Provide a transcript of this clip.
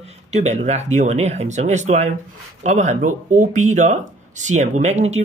त्यो भ्यालु राखिदियो भने हामीसँग यस्तो आयो। अब हाम्रो ओपी र सिएमको म्याग्निट्युड।